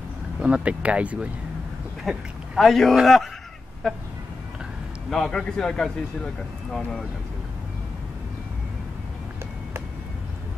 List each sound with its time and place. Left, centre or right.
0.4 s speech: centre
2.0 s speech: centre
5.1 s a man's voice: centre